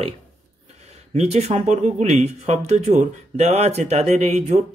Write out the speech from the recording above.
নিচে সম্পর্কগুলি শব্দজোড় দেওয়া আছে, তাদের এই জোড়।